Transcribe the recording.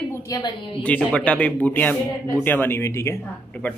बूटियां बनी हुई जी, दुपट्टा भी बूटियां बनी हुई, ठीक है। हाँ। दुपट्टा।